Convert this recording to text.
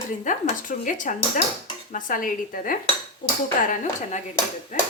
ಅದರಿಂದ ಮಶ್ರೂಮ್ಗೆ ಚಂದ ಮಸಾಲೆ ಹಿಡಿತದೆ, ಉಪ್ಪು ಖಾರನೂ ಚೆನ್ನಾಗಿ ಹಿಡಿದಿರುತ್ತೆ.